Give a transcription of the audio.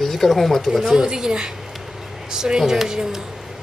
フィジカルフォーマットが強い。何もできない。ストレンジャージレンマ。